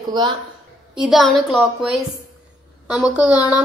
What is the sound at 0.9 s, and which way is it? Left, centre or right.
Speech, centre.